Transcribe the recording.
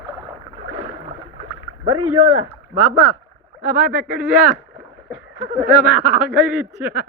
બરી ગયો લા. બાબા, આ ભાઈ પેકેટ છે. એ ભાઈ, આ કઈ રીત છે?